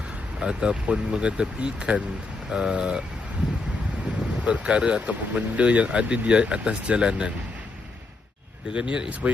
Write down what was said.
Ataupun mengetepikan perkara ataupun benda yang ada di atas jalanan dengan niat supaya.